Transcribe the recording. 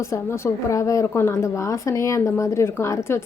செம்ம சூப்பராகவே இருக்கும். அந்த வாசனையே அந்த மாதிரி இருக்கும். அரைச்சி வச்ச.